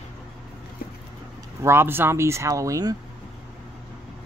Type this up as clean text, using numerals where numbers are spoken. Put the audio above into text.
Rob Zombie's Halloween.